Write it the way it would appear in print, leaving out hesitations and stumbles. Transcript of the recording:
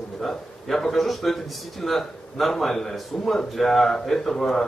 Да? Я покажу, что это действительно нормальная сумма для этого.